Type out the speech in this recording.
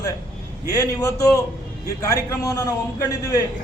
ಏನಿವತ್ತು ಈ ಕಾರ್ಯಕ್ರಮವನ್ನು ನಾವು ಹಮ್ಮಿಕೊಂಡಿದ್ದೀವಿ.